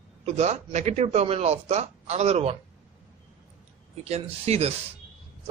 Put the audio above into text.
to the negative terminal of the another one. You can see this.